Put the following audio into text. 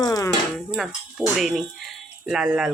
না পড়েনি, লাল লাল।